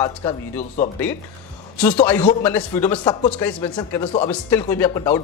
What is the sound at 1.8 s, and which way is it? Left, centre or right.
A man's voice, centre.